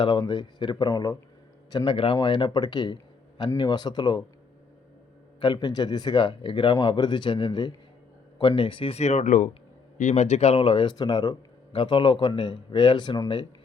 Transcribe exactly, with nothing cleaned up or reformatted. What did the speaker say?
చాలా ఉంది సిరిపురంలో. చిన్న గ్రామం అయినప్పటికీ అన్ని వసతులు కల్పించే దిశగా ఈ గ్రామం అభివృద్ధి చెందింది. కొన్ని సీసీ రోడ్లు ఈ మధ్యకాలంలో వేస్తున్నారు. గతంలో కొన్ని వేయాల్సి ఉన్నాయి.